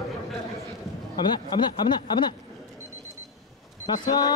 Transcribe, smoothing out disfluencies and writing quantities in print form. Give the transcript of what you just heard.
危ない危ない危ない危ない。ラストワン。